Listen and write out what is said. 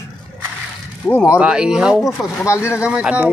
Oh, mao Kaihaw. Sa kabaldi na gamay ta.